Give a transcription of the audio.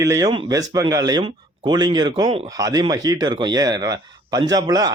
West பெங்கால்லையும் cooling இருக்கும், அதிகமாக heat இருக்கும். ஏன் பஞ்சாபில்